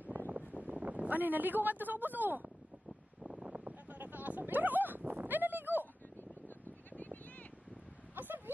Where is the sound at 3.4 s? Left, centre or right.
Right.